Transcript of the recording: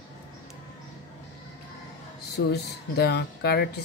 Choose the correct.